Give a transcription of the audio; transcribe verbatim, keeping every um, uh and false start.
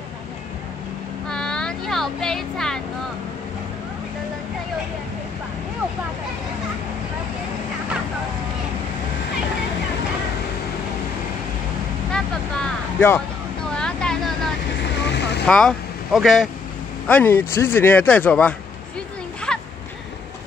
啊，你好悲惨哦！你的人生有点黑白，因为我爸在。那爸爸，要，我要带乐乐去事务所。好，OK，那、啊、你橘子你也带走吧。橘子，你看。